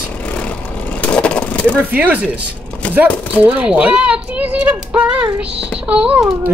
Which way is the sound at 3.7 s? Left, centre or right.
Right.